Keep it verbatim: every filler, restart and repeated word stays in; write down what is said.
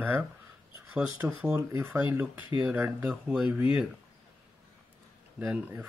Have. So first of all, if I look here at the Huawei, then if